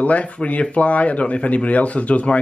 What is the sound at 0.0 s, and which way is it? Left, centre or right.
Speech, left.